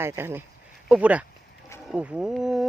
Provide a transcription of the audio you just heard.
จ้ะนี่ โอ้ พุ้นอะ โอ้โห